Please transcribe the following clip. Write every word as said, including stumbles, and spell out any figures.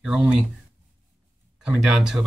You're only coming down to